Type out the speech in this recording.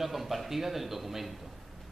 Compartida del documento.